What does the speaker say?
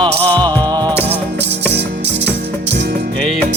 এই।